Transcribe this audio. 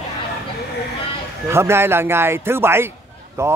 Hôm nay là ngày thứ bảy.